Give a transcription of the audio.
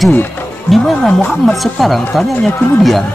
Di mana Muhammad sekarang? Tanyanya kemudian.